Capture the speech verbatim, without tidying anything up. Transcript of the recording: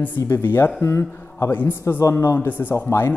Sie bewerten, aber insbesondere, und das ist auch mein